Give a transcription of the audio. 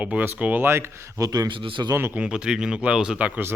Обов'язково лайк. Готуємося до сезону. Кому потрібні нуклеуси, також.